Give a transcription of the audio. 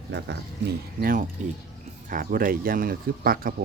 แล้วก็นี่แนวอีกขาดบ่ได้อีกอย่างหนึ่งก็คือปลั๊กครับผม